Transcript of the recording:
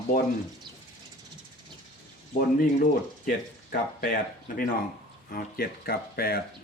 บนวิ่งรูด7กับ8นะพี่น้องเอา7กับ8